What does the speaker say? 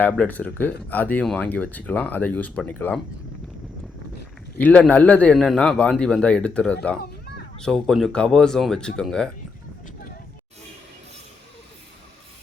Tablets இருக்குது, அதையும் வாங்கி வச்சுக்கலாம், அதை யூஸ் பண்ணிக்கலாம். இல்லை நல்லது என்னென்னா வாந்தி வந்தால் எடுத்துறது தான். ஸோ கொஞ்சம் கவர்ஸும் வச்சுக்கோங்க.